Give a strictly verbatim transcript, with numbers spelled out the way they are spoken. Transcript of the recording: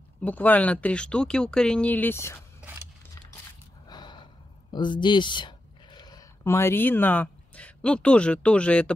Буквально три штуки укоренились. Здесь Марина. Ну, тоже, тоже это.